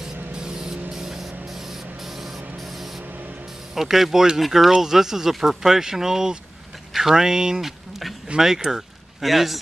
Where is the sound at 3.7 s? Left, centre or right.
Centre.